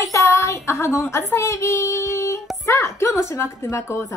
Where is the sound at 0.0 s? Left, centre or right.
Left.